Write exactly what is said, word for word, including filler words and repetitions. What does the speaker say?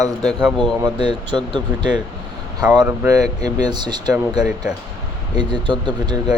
আজ দেখাবো আমাদের চোদ্দ ফিটের হাওয়ার break ABS system গাড়িটা। এই যে চোদ্দ ফিটের গাড়ি।